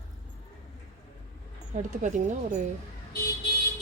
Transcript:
அடுத்து பார்த்திங்கன்னா ஒரு